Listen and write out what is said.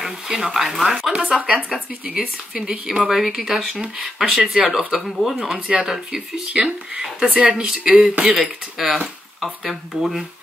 Und hier noch einmal. Und was auch ganz, ganz wichtig ist, finde ich immer bei Wickeltaschen, man stellt sie halt oft auf den Boden und sie hat halt vier Füßchen, dass sie halt nicht direkt auf dem Boden